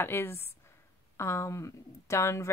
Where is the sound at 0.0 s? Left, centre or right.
Left.